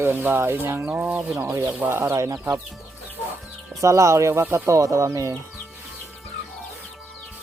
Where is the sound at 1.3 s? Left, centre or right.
Right.